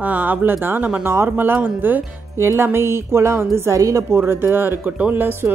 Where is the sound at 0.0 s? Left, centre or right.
Right.